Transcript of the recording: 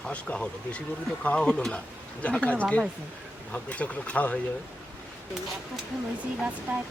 ফাঁসকা হলো, দেশি মুরগি তো খাওয়া হলো না, যাক আজকে ভাগ্যচক্র খাওয়া হয়ে যাবে। এত ফুল হয়েছে গাছটায়।